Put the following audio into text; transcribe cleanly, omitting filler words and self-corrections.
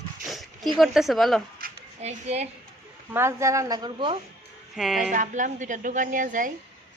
কি করতেছো বলো? এই যে মাছ যা রান্না করবো, হ্যাঁ, তাই ভাবলাম দুইটা ডোকা নিয়ে যাই।